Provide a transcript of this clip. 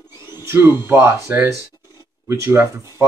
two bosses, which you have to